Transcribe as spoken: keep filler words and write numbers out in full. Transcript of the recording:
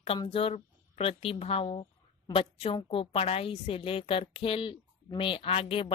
कमजोर प्रतिभाओं बच्चों को पढ़ाई से लेकर खेल में आगे।